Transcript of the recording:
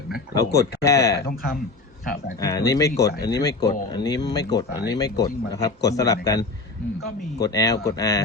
เรากดแค่ ทองคำ ครับ นี่ไม่กด อันนี้ไม่กด อันนี้ไม่กด อันนี้ไม่กดนะครับ กดสลับกัน ก็มี กด L กด R.